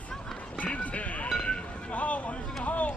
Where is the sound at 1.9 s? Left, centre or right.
Left.